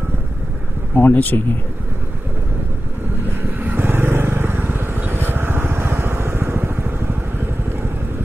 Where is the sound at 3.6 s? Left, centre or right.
Right.